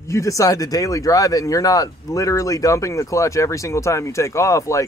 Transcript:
You decide to daily drive it and you're not literally dumping the clutch every single time you take off.